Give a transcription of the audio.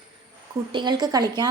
കുട്ടികൾക്ക് കളിക്കാൻ.